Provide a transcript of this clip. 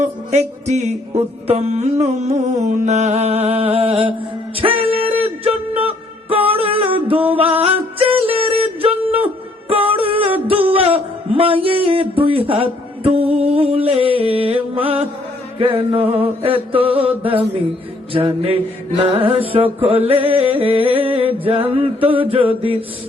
একটি উত্তম নমুনা। ছেলের জন্য করল দোয়া, ছেলের জন্য করল দোয়া, মায়ে দুই হাত তুলে। মা কেন এত দামি জানে না সকলে, জানতো যদি।